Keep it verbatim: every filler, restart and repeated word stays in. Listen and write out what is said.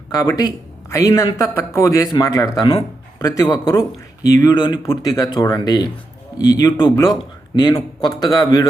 కాబట్టి అయినంత తక్కువ చేసి మాట్లాడతాను. ప్రతి ఒక్కరూ ఈ వీడియోని పూర్తిగా చూడండి. ఈ యూట్యూబ్లో నేను కొత్తగా వీడియో.